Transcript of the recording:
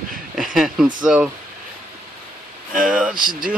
And so that should do.